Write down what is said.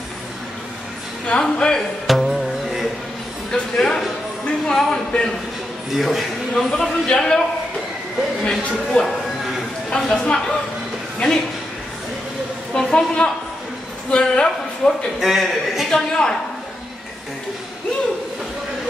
Yangu eh. Ndio mimi hapo nipenda. Ndio. Ndio mpaka tu njiani leo nimechukua. Nikasema yaani kwa mfano kama tuendelea kuishi wote. Utanioa.